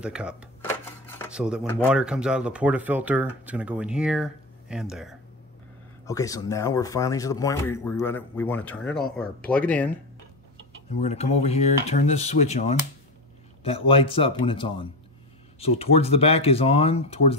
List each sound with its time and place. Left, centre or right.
0.0 s speech: centre
6.0 s speech: centre
10.9 s speech: centre